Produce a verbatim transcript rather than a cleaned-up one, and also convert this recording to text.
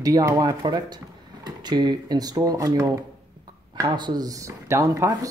D I Y product to install on your house's downpipes.